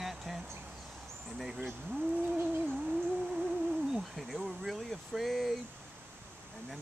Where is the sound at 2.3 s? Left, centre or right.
Right.